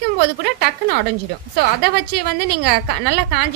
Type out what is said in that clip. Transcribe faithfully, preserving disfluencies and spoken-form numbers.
போது கூட டக்குன்னு உடஞ்சிடும். ஸோ அதை வச்சு வந்து நீங்கள் நல்லா காஞ்சி.